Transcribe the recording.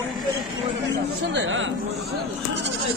Shunday, ha.